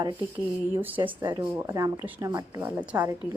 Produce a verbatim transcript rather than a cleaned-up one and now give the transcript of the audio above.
చారిటీకి use చేస్తారు రామకృష్ణ మఠ్ వాళ్ళ చారిటీలో.